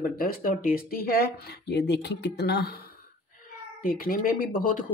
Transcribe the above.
ज़बरदस्त और टेस्टी है। ये देखें कितना देखने में भी बहुत।